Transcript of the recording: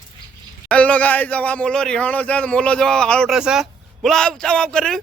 Hello guys, આમાં મોલો રિહાણો છે, મોલો જો આળોટે છે. બોલો, આ ચમ આમ કર્યું?